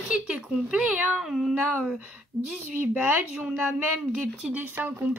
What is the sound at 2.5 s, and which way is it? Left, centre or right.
A woman's voice, right.